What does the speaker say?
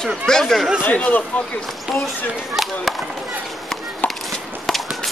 Should have been there. I know the fucking bullshit we was going through.